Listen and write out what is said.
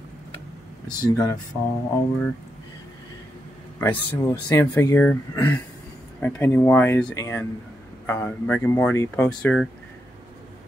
This is gonna fall over. My little Sam figure, my Pennywise and Rick and Morty poster.